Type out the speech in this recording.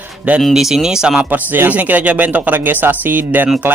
Dan di sini sama persis. Di sini kita coba untuk registrasi dan klaim.